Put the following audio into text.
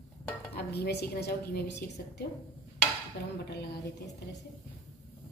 आप घी में सेकना चाहो घी में भी सेक सकते हो। ऊपर हम बटर लगा देते हैं इस तरह से।